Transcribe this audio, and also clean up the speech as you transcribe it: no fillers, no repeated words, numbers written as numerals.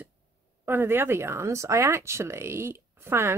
one of the other yarns, I actually found